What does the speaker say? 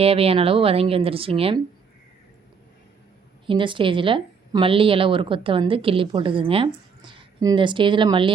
தேவையான அளவு வதங்கி வந்துருச்சுங்க. இந்த ஸ்டேஜில் மல்லி இலை ஒரு கொத்தை வந்து கிள்ளி போட்டுக்குங்க. இந்த ஸ்டேஜில் மல்லி.